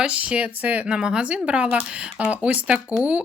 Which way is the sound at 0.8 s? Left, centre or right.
Centre.